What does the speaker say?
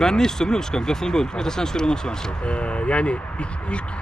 Ben ne istiyorum biliyor musun kanka? Lafını böldüm ya da sen söyle, ondan sonra ben söyleyeyim. Yani ilk